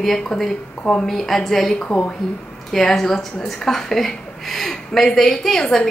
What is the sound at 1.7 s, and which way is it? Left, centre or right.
Speech, left.